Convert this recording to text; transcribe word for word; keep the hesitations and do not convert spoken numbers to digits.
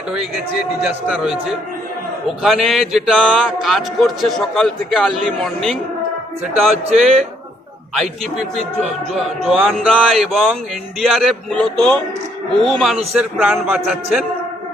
হয়ে গেছে, ডিজাস্টার হয়েছে। ওখানে যেটা কাজ করছে সকাল থেকে আর্লি মর্নিং, সেটা হচ্ছে আইটিবিপি জওয়ানরা এবং এনডিআরএফ মূলত বহু মানুষের প্রাণ বাঁচাচ্ছেন।